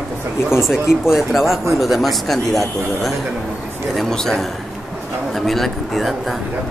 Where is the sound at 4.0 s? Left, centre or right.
Centre.